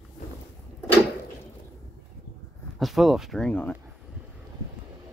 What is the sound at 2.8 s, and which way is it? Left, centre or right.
Speech, centre.